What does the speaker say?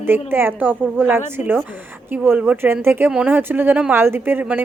দেখতে এত অপূর্ব লাগছিল, কি বলবো। ট্রেন থেকে মনে হচ্ছিল যেন মালদ্বীপের মানে।